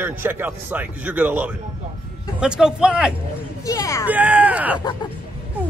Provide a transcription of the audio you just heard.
And check out the site because you're going to love it. Let's go fly! Yeah! Yeah!